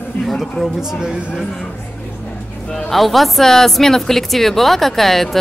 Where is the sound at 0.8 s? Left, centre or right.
Centre.